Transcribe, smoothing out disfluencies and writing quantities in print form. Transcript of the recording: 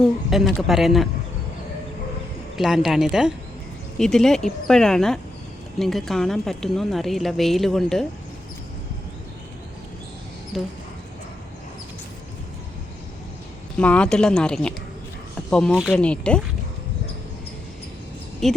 എന്നൊക്കെ പറയുന്ന പ്ലാന്റാണിത്. ഇതിൽ ഇപ്പോഴാണ് നിങ്ങൾക്ക് കാണാൻ പറ്റുന്നോന്നറിയില്ല, വെയിൽ കൊണ്ട്. മാതള നാരങ്ങ, പൊമോഗ്രനേറ്റ്. ഇത്.